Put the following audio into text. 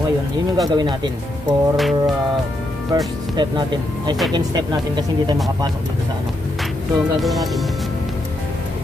Ngayon, yun yung gagawin natin for first step natin, ay second step natin kasi hindi tayo makapasok dito sa ano. So, ang gagawin natin,